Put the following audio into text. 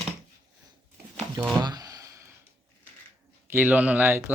જો કિલોનું લાવે તો.